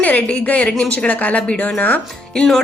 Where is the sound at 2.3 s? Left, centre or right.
Centre.